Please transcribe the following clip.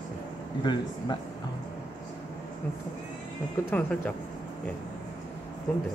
이걸 끝에만 살짝. 예. 그럼 돼요.